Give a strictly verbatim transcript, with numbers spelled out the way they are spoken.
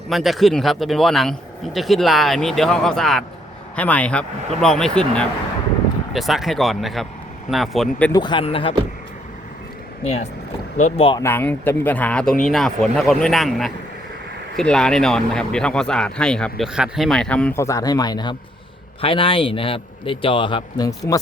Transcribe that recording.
มันจะขึ้นครับจะเป็นเบาะหนัง มันจะขึ้นลาแบบนี้เดี๋ยวทำความสะอาดให้ใหม่ครับรับรองไม่ขึ้นนะครับ จะซักให้ก่อนนะครับ หน้าฝนเป็นทุกคันนะครับ เนี่ย รถเบาะหนังจะมีปัญหาตรงนี้หน้าฝนถ้าคนไม่นั่งนะ ขึ้นลาแน่นอนนะครับ เดี๋ยวทำความสะอาดให้ครับเดี๋ยวขัดให้ใหม่ทำความสะอาดให้ใหม่นะครับ ภายในนะครับ ได้จอครับหนึ่งมา